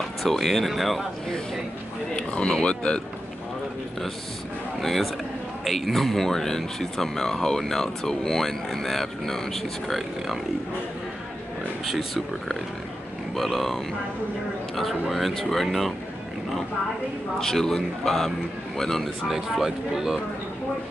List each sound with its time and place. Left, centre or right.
0.2 s speech: centre
2.1 s speech: centre
4.7 s a man's voice: centre
11.8 s speech: centre
14.8 s speech: centre
17.4 s a man's voice: centre
19.2 s speech: centre